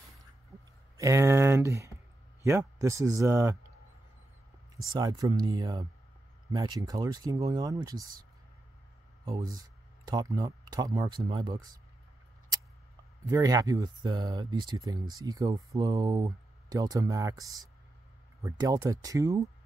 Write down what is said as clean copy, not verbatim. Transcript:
And yeah, this is aside from the matching color scheme going on, which is always top marks in my books. Very happy with these two things, EcoFlow Delta Max or Delta 2.